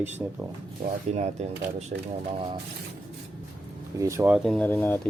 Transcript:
Nito. Sukatin natin para sa inyo mga. Sige, sukatin na rin natin.